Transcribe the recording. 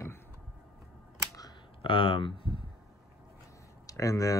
And then